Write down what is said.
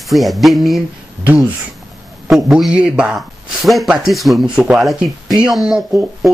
Ya 2012 po boyeba, frère Patrice Ngoy Musoko alaki pion moko.